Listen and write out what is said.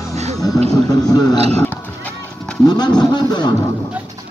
Ito si Garcia. 5 segundo.